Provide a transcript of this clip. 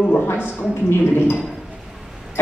High school community.